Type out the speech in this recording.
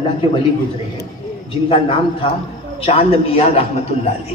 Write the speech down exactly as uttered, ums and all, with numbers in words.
अल्लाह के वली गुजरे हैं जिनका नाम था चांद मियाँ रहमतुल्लाह।